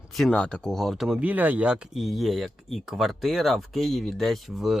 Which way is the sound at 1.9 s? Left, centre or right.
Centre.